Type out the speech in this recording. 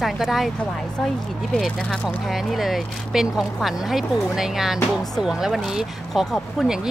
จารย์ก็ได้ถวายสร้อยหินทิเบตนะคะของแท้นี่เลย เป็นของขวัญให้ปู่ในงานบวงสรวง และวันนี้ขอขอบพระคุณอย่างยิ่ง